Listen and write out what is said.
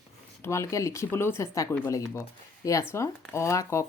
তোমালোকে লিখিবলৈও চেষ্টা কৰিব লাগিব। এয়া চোৱা, অ আ ক।